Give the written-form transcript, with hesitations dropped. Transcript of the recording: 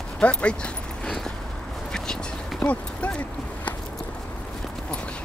Right, wait. Come on. Oh.